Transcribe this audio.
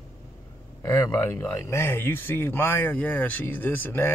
Everybody be like, man, you see Maya? Yeah, she's this and that.